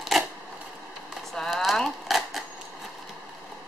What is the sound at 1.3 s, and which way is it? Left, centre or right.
Speech, centre.